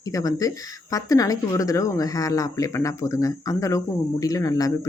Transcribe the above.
இதை வந்து 10 நாளைக்கு ஒரு தடவை உங்கள் ஹேரில் அப்ளை பண்ணால் போதுங்க. அந்தளவுக்கு உங்கள் முடியல நல்லாவே.